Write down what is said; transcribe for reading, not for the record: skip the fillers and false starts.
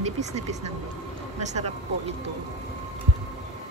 Nipis-nipis ng masarap po ito.